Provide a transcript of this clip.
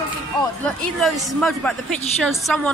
Something odd. Look, even though this is a motorbike, the picture shows someone.